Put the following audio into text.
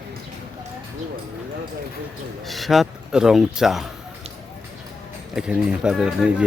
সাত রং চা এখানে পাবেন আপনি। যে।